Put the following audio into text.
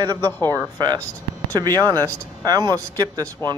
Of the Horrorfest. To be honest, I almost skipped this one.